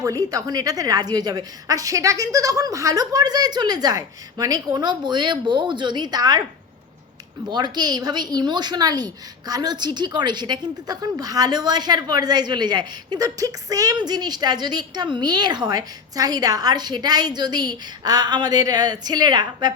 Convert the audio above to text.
বলি, তখন এটাতে রাজি হয়ে যাবে। আর সেটা কিন্তু তখন ভালো পর্যায়ে চলে যায়। মানে কোনো বউ যদি তার বরকে এইভাবে ইমোশনালি কালো চিঠি করে, সেটা কিন্তু তখন ভালোবাসার পর্যায়ে চলে যায়। কিন্তু ঠিক সেম জিনিসটা যদি একটা মেয়ের হয় চাহিদা, আর সেটাই যদি আমাদের ছেলেরা।